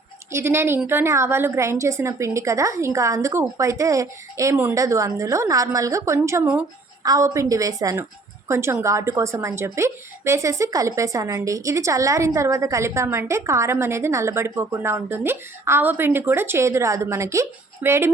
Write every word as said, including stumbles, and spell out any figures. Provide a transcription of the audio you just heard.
ఇది నేను ఇంట్లోనే ఆవాలు గ్రైండ్ చేసిన పిండి కదా, ఇంకా అందుకు ఉప్పు అయితే ఏమి ఉండదు అందులో. నార్మల్గా కొంచెము ఆవపిండి వేశాను, కొంచెం ఘాటు కోసం అని చెప్పి వేసేసి కలిపేశానండి. ఇది చల్లారిన తర్వాత కలిపామంటే కారం అనేది నల్లబడిపోకుండా ఉంటుంది, ఆవపిండి కూడా చేదు రాదు మనకి. వేడి.